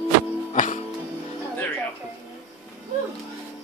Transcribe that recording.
There we go.